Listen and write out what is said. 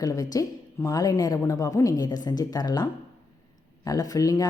வச்சு மாலை நேர உணவாகவும் நீங்கள் இதை செஞ்சு தரலாம். நல்லா ஃபில்லிங்காக.